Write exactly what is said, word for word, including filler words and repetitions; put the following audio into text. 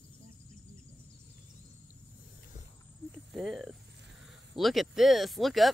Look at this. Look at this. Look up.